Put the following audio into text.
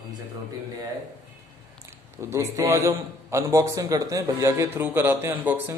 उनसे प्रोटीन ले आए। तो दोस्तों आज हम अनबॉक्सिंग करते हैं, भैया के थ्रू कराते हैं अनबॉक्सिंग।